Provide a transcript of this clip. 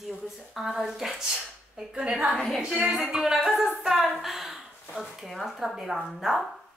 Dio, questo... Ah, no, il ghiaccio. Ecco, le ci sentivo una cosa strana. Ok, un'altra bevanda.